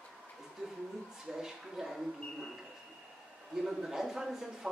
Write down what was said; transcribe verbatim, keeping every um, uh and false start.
Es dürfen nie zwei Spieler einen Gegner angreifen. Jemanden reinfahren ist ein Foul.